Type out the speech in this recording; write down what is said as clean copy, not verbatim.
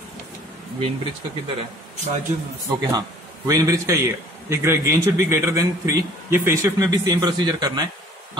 Wien bridge का किधर है? बाजू में। ओके हाँ, वेन ब्रिज का ये है। Gain should be greater than 3। ये फेज शिफ्ट में भी सेम प्रोसीजर करना है।